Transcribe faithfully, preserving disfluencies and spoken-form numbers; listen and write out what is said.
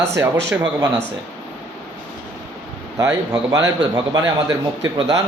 আছে, অবশ্যই ভগবান আছে। তাই ভগবানের ভগবানে আমাদের মুক্তি প্রদান।